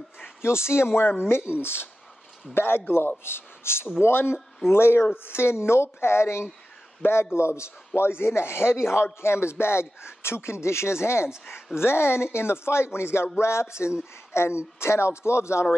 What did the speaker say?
You'll see him wearing mittens, bag gloves, one layer thin, no padding bag gloves while he's hitting a heavy, hard canvas bag to condition his hands. Then in the fight, when he's got wraps and 10-ounce gloves on or